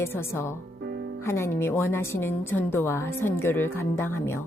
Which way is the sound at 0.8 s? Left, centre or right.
Right.